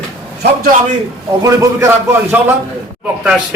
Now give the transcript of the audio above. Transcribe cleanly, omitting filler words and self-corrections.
সবচেয়ে আমি অগ্রণী ভূমিকা রাখবো ইনশাআল্লাহ। বক্তা।